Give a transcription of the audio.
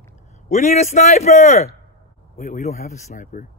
We need a sniper! Wait, we don't have a sniper.